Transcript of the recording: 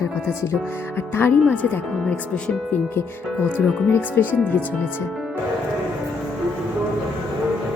কথা ছিল। আর তারই মাঝে দেখো আমার এক্সপ্রেশন পিঙ্কে কত রকমের এক্সপ্রেশন দিয়ে চলেছে।